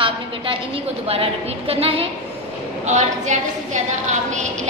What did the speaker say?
आपने बेटा इन्हीं को दोबारा रिपीट करना है और ज़्यादा से ज़्यादा आपने।